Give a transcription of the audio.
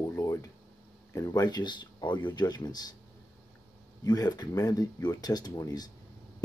O Lord, and righteous are your judgments. You have commanded your testimonies.